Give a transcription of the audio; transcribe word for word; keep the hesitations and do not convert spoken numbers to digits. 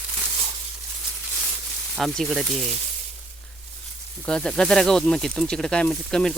आमच्या इकडं ते गज गजरा गवत म्हणते, तुमच्याकडे काय म्हणतात कमेंट.